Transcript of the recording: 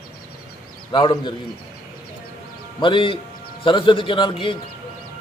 రావడం జరిగింది. మరి సరస్వతి కెనాల్కి